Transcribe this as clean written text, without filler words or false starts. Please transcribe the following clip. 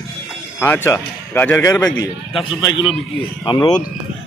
हाँ अच्छा, गाजर कै रुपए की दिए? 10 रुपए किलो बिकी है। अमरूद?